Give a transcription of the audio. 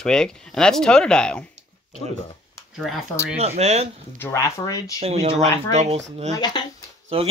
Twig, and that's Totodile. Totodile. Girafarig. Not bad. Girafarig? I think we got a lot of doubles in there. So.